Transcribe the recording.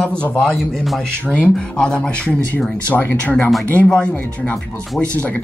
Levels of volume in my stream that my stream is hearing. So I can turn down my game volume, I can turn down people's voices, I can